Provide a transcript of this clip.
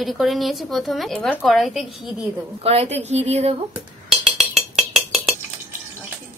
তৈরি করে নিয়েছি প্রথমে। এবার কড়াইতে ঘি দিয়ে দেবো। কড়াইতে ঘি দিয়ে দেবো।